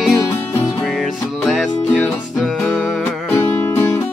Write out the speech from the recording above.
This rare celestial star.